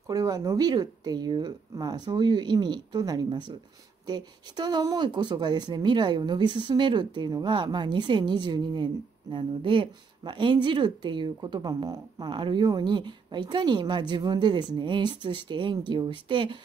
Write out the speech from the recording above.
これは伸びるっていう、そういう意味となります。で、人の思いこそがですね、未来を伸び進めるっていうのが、2022年なので、演じるっていう言葉も、あるように、いかに、自分でですね、演出して演技をして、